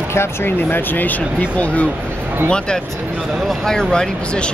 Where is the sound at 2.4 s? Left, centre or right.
Centre.